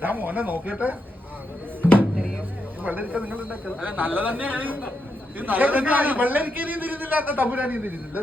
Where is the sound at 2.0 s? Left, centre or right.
Right.